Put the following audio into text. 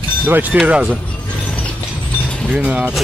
Давай 4 раза. 12.